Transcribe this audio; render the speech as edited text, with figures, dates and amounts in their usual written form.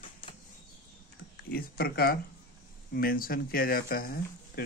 इस प्रकार मेंशन किया जाता है।